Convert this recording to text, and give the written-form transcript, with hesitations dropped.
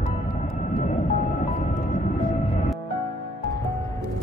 (no speech)